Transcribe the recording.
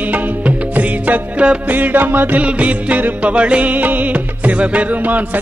ஸ்ரீ சக்கர பீடமதில் வீற்றிருப்பவளே, சிவபெருமான்.